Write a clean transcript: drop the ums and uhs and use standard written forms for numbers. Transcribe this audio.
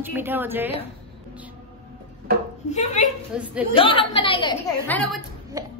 मीठा हो जाए। दो हम बनाएंगे, है ना?